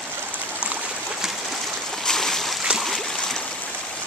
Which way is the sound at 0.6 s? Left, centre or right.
Right.